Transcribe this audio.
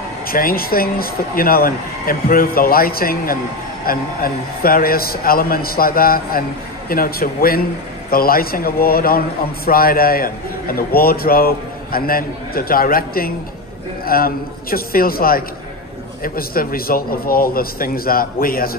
Change things, and improve the lighting and various elements like that. And to win the lighting award on Friday and the wardrobe and then the directing, just feels like it was the result of all those things that we as a